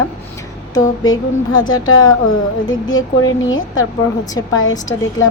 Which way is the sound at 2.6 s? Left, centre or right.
Centre.